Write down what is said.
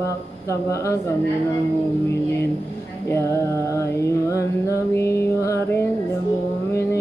Wattaba'aka minal mu'minin. Ya ayyuhan nabiyyu harridil mu'minina.